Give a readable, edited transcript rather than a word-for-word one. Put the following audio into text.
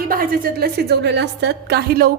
भाज्या त्याच्यातल्या शिजवलेल्या असतात, काही लवकर.